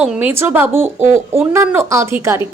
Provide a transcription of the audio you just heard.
মেজবাবু ও অন্যান্য আধিকারিক।